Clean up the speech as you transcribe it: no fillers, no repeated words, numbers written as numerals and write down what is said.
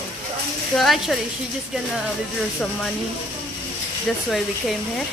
So actually, she's just gonna withdraw some money. That's why we came here.